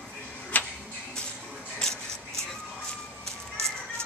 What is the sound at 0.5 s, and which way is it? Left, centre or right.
Tick-tock, left.